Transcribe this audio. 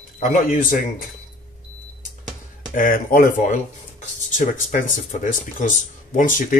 I'm not using olive oil because it's too expensive for this, because once you do